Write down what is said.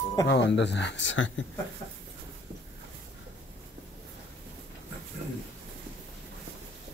Oh, and doesn't have a sign.